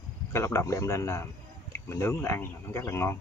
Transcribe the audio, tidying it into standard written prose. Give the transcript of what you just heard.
Cái lóc đồng đem lên là mình nướng là ăn là nó rất là ngon.